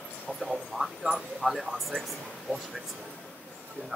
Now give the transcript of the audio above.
Auf der Automatica, Halle A6, Bosch Rexroth. Vielen Dank.